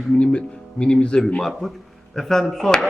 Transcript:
Minimize bir marpuç. Efendim sonra.